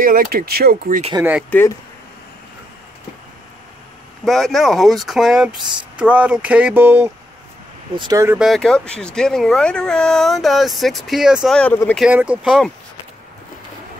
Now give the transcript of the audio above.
Electric choke reconnected. But no, hose clamps, throttle cable. We'll start her back up. She's getting right around 6 PSI out of the mechanical pump.